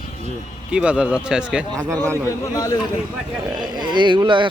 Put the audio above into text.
কি বাজার যাচ্ছে আজকে? বাজার ভালো। এগুলা।